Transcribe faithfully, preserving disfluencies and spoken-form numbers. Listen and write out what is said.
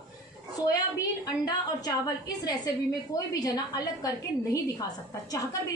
Soybean, अंडा और चावल इस रेसिपी में कोई भी जना अलग करके नहीं दिखा सकता, चाहकर भी।